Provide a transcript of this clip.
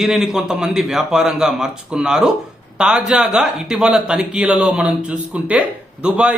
దీనిని కొంతమంది వ్యాపారంగా మార్చుకున్నారు. తాజాగా ఇటీవల తనిఖీలలో మనం చూసుకుంటే దుబాయ్.